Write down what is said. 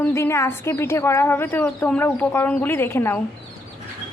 দিনে আজকে পিঠে করা হবে, তো তোমরা উপকরণগুলি দেখে নাও।